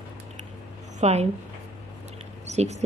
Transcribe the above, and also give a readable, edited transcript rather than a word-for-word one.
5 6.